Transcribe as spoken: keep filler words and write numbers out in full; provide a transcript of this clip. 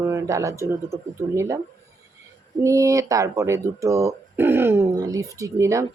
ডালার জন্য দুটো পুতুল নিলাম। নিয়ে তারপরে দুটো লিপস্টিক নিলাম।